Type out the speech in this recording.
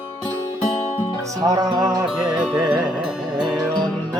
사랑하게 되었네.